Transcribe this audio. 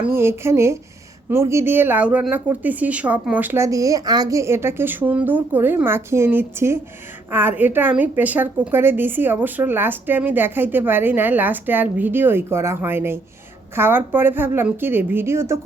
আমি এখানে মুরগি দিয়ে লাউ রান্না করতেছি, সব মশলা দিয়ে। আগে এটাকে সুন্দর করে মাখিয়ে নিচ্ছি। আর এটা আমি প্রেশার কুকারে দিছি, অবশ্য লাস্টে আমি দেখাইতে পারি না, লাস্টে আর ভিডিওই করা হয় নাই। খাওয়ার পরে ভাবলাম কি রে, ভিডিও তো।